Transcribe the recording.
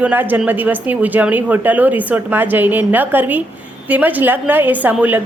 જન્મદિવસની ઉજવણી હોટલો, રિસોર્ટમાં જઈને ન કરવી તેમજ લગ્ન એ સમૂહ લગ્ન.